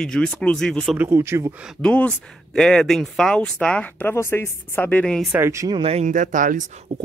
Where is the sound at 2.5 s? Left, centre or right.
Centre; by 4.0 s left.